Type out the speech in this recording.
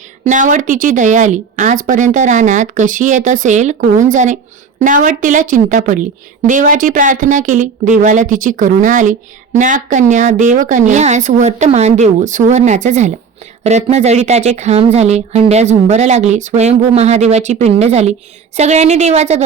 नावडतीची दया आली. आजपर्यंत रानात कशी येत असेल कोण जाणे. नावडतीला चिंता पडली. देवाची प्रार्थना केली. देवाला तिची करुणा आली. नागकन्या देवकन्या यास वर्तमान देऊ सुवर्णाचं झालं. रत्नजडिताचे खांब झाले. हंड्या झुंबर लागली. स्वयंभू महादेवाची पिंड झाली. सगळ्यांनी देवाचं.